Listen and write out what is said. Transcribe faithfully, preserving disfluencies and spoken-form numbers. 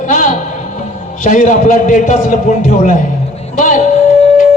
हा. शाहीर आपला डेटाच लपवून ठेवलाय. बर.